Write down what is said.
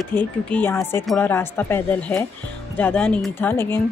थे, क्योंकि यहाँ से थोड़ा रास्ता पैदल है, ज़्यादा नहीं था, लेकिन।